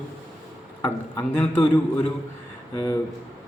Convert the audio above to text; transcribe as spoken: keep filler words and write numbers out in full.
അങ്ങനത്തെ ഒരു ഒരു.